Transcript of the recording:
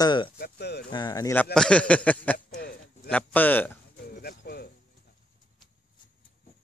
อร์ แรปเตอร์ อันนี้แรปเปอร์ แรปเปอร์ แรปเปอร์ เออแรปเปอร์